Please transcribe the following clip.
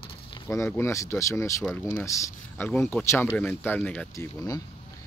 Con algunas situaciones o algún cochambre mental negativo, ¿no?